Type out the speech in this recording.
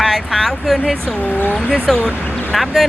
ลายเท้าขึ้นให้สูงที่สุด นับด้วย